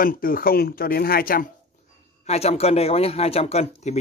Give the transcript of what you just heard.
Từ 0 cho đến 200 cân đây các bác nhé, 200 cân thì.